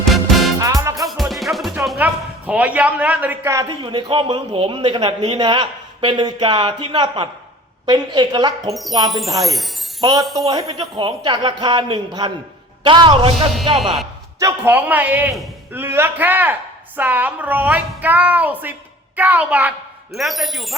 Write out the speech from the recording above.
เอาละครับสวัสดีครับท่านผู้ชมครับ ขอย้ำนะฮะนาฬิกาที่อยู่ในข้อมือของผมในขณะนี้นะฮะเป็นนาฬิกาที่หน้าปัดเป็นเอกลักษณ์ของความเป็นไทย เปิดตัวให้เป็นเจ้าของจากราคา 1,999 บาท เจ้าของมาเองเหลือแค่ 399 บาท แล้วจะอยู่